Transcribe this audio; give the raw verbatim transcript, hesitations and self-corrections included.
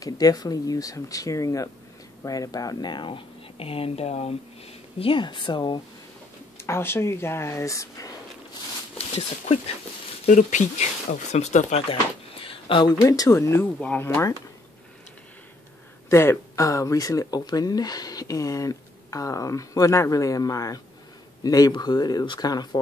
Could definitely use some cheering up right about now. And um, yeah, so I'll show you guys just a quick little peek of some stuff I got. Uh, we went to a new Walmart that uh, recently opened, and um, well, not really in my neighborhood. It was kind of far.